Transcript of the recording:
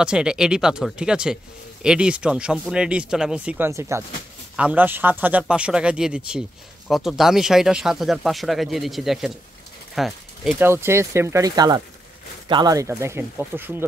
আচ্ছা, এটা এডি পাথর, ঠিক আছে, এডি স্টোন, সম্পূর্ণ এডি স্টোন এবং সিকোয়েন্সের কাজ। আমরা 7500 টাকা দিয়ে দিচ্ছি। কত দামি শাড়িটা 7500 টাকা দিয়ে দিচ্ছি, দেখেন। হ্যাঁ, এটা হচ্ছে সেমটারি কালার এটা দেখেন কত সুন্দর।